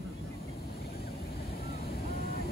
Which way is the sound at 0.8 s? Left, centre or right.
Left.